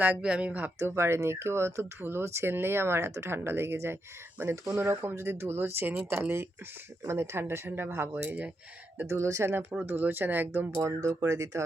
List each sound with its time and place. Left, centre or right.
0.2 s speech: centre
0.8 s speech: right
11.0 s speech: right